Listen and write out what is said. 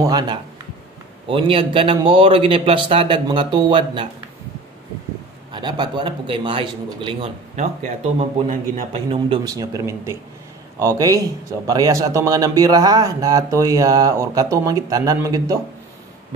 Ana. Unyag kanang mooro gini plastadag mga tuwad na. Dapat wa na pud kay mahay sa imong kaugalingon, no? Kay ato man po nang ginapahinumdom sa inyo permente. Okay? So parehas ato mga nambira ha, na atoy or kato man gid tanan man gid to.